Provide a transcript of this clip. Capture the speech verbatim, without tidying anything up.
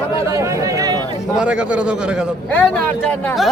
সবার এক হাজার দাও, এক হাজার।